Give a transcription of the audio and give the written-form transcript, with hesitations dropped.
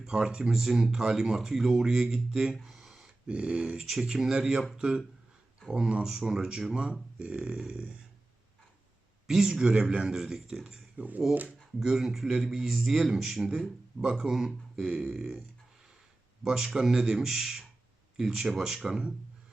Partimizin talimatıyla oraya gitti. Çekimler yaptı. Ondan sonracığıma biz görevlendirdik dedi. O görüntüleri bir izleyelim şimdi. Bakın başkan ne demiş? İlçe başkanı.